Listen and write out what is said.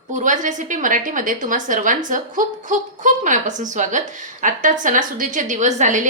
पूर्वाज recipe मराठीमध्ये तुम्हा सर्वांचं खूप खूप खूप मनापासून स्वागत. आत्ताच सणासुदीचे दिवस झालेले.